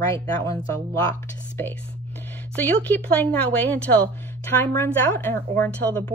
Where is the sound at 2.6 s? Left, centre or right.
Centre.